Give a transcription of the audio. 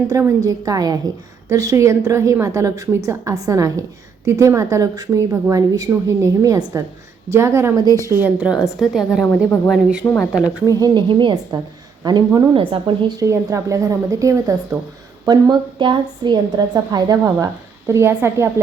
यंत्र म्हणजे काय आहे? तर श्रीयंत्र हे माता लक्ष्मीचं आसन आहे. तिथे माता लक्ष्मी, भगवान विष्णू हे नेहमी असतात. ज्या घरामध्ये श्रीयंत्र असतं त्या घरामध्ये भगवान विष्णू, माता लक्ष्मी हे नेहमी असतात आणि म्हणूनच आपण हे श्रीयंत्र आपल्या घरामध्ये ठेवत असतो. पण मग त्या श्रीयंत्राचा फायदा व्हावा तर यासाठी आपल्याला.